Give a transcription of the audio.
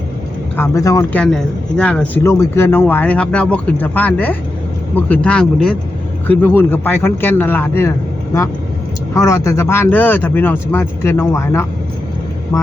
ข้ามไปทางขอนแก่นเนี่ย ยาก็สิลงไปเขื่อนหนองหวายนะครับนะ บ่ขึ้นสะพานเด้ บ่ขึ้นทางพุ้นเด้ ขึ้นไปพุ้นก็ไปขอนแก่นตลาดเด้น่ะเนาะ เฮาลอดแต่สะพานเด้อ ถ้าพี่น้องสิมาที่เขื่อนหนองหวายเนาะ มา